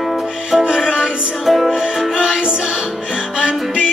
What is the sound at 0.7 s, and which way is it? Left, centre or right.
Music, centre.